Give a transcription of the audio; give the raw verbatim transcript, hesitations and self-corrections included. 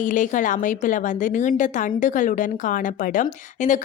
இலைகள் அமைப்பில் வந்து நீண்ட தண்டுகளுடன் காணப்படும். இந்த.